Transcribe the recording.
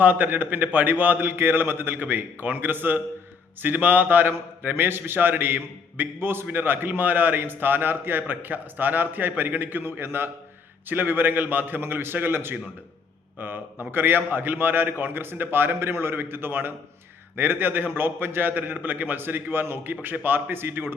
തെരഞ്ഞെടുപ്പിന്റെ പടിവാതിൽ കേരളം എത്തി നിൽക്കവേ കോൺഗ്രസ് സിനിമാ താരം Ramesh പിഷാരടിയെയും big boss winner Akhil മാരാരെയും സ്ഥാനാർത്ഥിയായി പരിഗണിക്കുന്നു എന്ന ചില വിവരങ്ങൾ മാധ്യമങ്ങൾ വിശകലനം ചെയ്യുന്നുണ്ട്. നമുക്കറിയാം, അഖിൽ മാരാർ കോൺഗ്രസിന്റെ പാരമ്പര്യമുള്ള ഒരു വ്യക്തിത്വമാണ്. നേരത്തെ അദ്ദേഹം ബ്ലോക്ക് പഞ്ചായത്ത് തെരഞ്ഞെടുപ്പിലൊക്കെ മത്സരിക്കുവാൻ നോക്കി, പക്ഷേ പാർട്ടി സീറ്റ് കൊടുത്തു.